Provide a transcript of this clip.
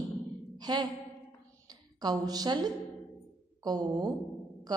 है। कौशल को।